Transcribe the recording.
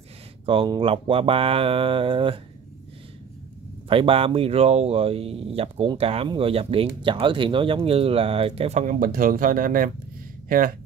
Còn lọc qua 3,3 micro rồi dập cuộn cảm rồi dập điện trở thì nó giống như là cái phân âm bình thường thôi nè anh em ha.